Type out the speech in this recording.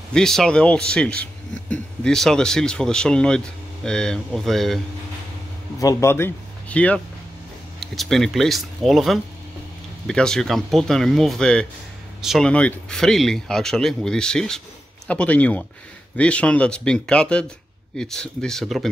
These are the old seals. These are the seals for the solenoid of the valve body. Here, it's been replaced, all of them, because you can put and remove the solenoid freely, actually, with these seals. I put a new one. This one that's been cutted, this is a drop in.